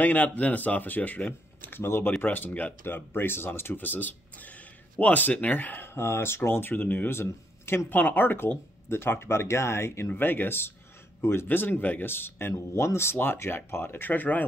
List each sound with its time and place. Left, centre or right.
0.0 s speech: left
7.9 s speech: left